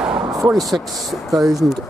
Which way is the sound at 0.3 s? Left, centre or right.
Centre.